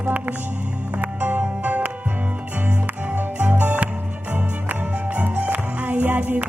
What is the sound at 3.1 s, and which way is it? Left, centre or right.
Music, right.